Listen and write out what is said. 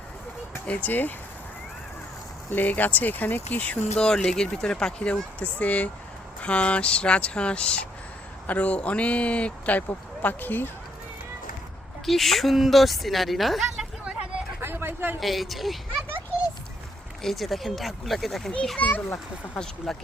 এই যে লেক আছে এখানে, কি সুন্দর লেকের ভিতরে পাখিরা উঠতেছে, হাঁস, রাজহাঁস, আরো অনেক টাইপ অফ পাখি। কি সুন্দর সিনারি না? এই যে দেখেন ডাকগুলাকে দেখেন কি সুন্দর লাগতেছে হাঁসগুলাকে।